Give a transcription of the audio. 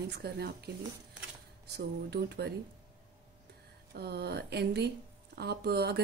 कर रहे हैं आपके लिए, so don't worry. Envy, आप अगर।